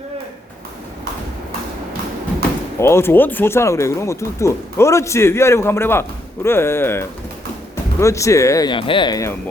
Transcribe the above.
저 원투 좋잖아. 그래. 그런 거 툭툭. 그렇지. 위아래 훅 한번 해봐. 그래. 그렇지. 그냥 해. 그냥 뭐.